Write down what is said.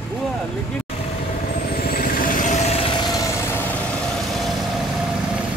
हुआ लेकिन।